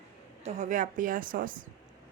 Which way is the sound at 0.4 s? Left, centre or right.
Right.